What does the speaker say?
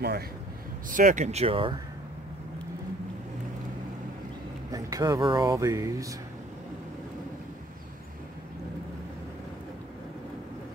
My second jar and cover all these.